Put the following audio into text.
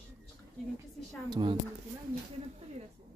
Chiqib kelguncha seshanba Tuman. Necha minutda berasiz?